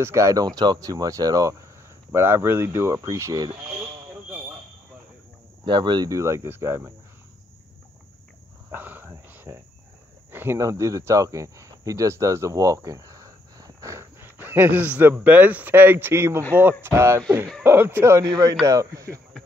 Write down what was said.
This guy don't talk too much at all, but I really do appreciate it. It'll go up, but it won't. I really do like this guy, man. He don't do the talking. He just does the walking. This is the best tag team of all time. I'm telling you right now.